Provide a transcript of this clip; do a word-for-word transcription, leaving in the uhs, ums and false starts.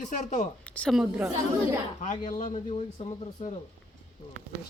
ಸೇರ್ತಾವ? ಸಮುದ್ರ. ಹಾಗೆಲ್ಲ ನದಿ ಹೋಗಿ ಸಮುದ್ರ ಸೇರೋದು. ಹ್ಮ್.